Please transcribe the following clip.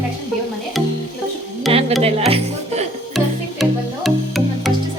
ದೇವ್ರ ಮನೆ. ನಾನು ಬರ್ತಾ ಇಲ್ಲ. ಡ್ರೆಸ್ಸಿಂಗ್ ಟೇಬಲ್ಲು ನಾನು ಫಸ್ಟ್.